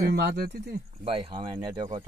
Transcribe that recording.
बीमार रहती थी? भाई हमें नहीं देखो।